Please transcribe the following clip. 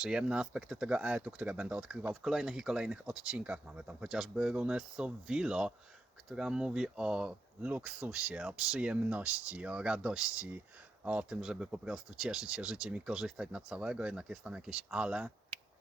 Przyjemne aspekty tego aetu, które będę odkrywał w kolejnych i kolejnych odcinkach. Mamy tam chociażby runę Sowilo, która mówi o luksusie, o przyjemności, o radości, o tym, żeby po prostu cieszyć się życiem i korzystać na całego, jednak jest tam jakieś ale.